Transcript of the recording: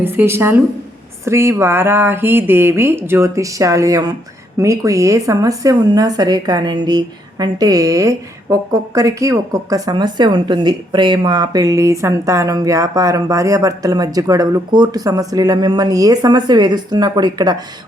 విశేషాలు. శ్రీ వారాహిదేవి జ్యోతిష్యాలయం. మీకు ఏ సమస్య ఉన్నా సరే కానండి, అంటే ఒక్కొక్కరికి ఒక్కొక్క సమస్య ఉంటుంది. ప్రేమ, పెళ్ళి, సంతానం, వ్యాపారం, భార్యాభర్తల మధ్య గొడవలు, కోర్టు సమస్యలు, ఇలా మిమ్మల్ని ఏ సమస్య వేధిస్తున్నా కూడా ఇక్కడ.